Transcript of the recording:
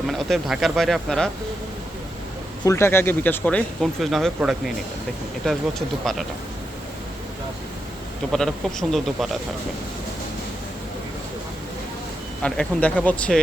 মানে অতএব ঢাকার বাইরে আপনারা ফুল টাকা আগে বিকাশ করে কনফিউজ না হয়ে প্রোডাক্ট নিয়ে নেবেন। দেখুন, এটা আসবে হচ্ছে দোপাটাটা, দোপাটাটা খুব সুন্দর দোপাটা থাকবে। আর এখন দেখা হচ্ছে।